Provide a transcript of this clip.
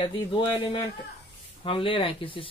यदि दो एलिमेंट हम ले रहे हैं किसी।